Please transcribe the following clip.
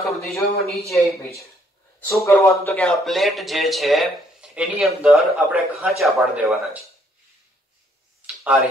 આકૃતિ જોયું, નીચે આપી છે. શું કરવાનું? તો કે આ પ્લેટ જે છે એની અંદર આપણે ખાંચા પાડી દેવાના છે આ.